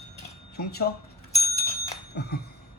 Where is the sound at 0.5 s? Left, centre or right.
Left.